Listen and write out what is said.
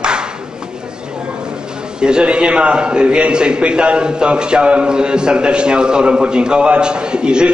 Jeżeli nie ma więcej pytań, to chciałem serdecznie autorom podziękować i życzyć.